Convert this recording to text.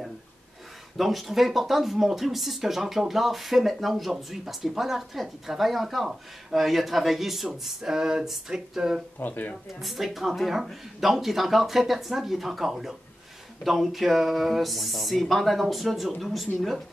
Donc, je trouvais important de vous montrer aussi ce que Jean-Claude Lord fait maintenant aujourd'hui, parce qu'il n'est pas à la retraite, il travaille encore. Il a travaillé sur District 31. District 31, donc il est encore très pertinent, puis il est encore là. Donc, ces bandes-annonces-là durent 12 minutes.